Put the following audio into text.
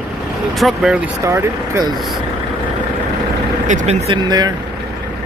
The truck barely started because it's been sitting there.